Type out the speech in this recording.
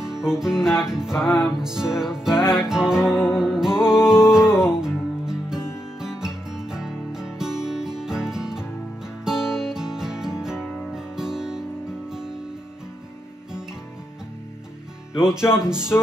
Hoping I can find myself back home. Don't jump in.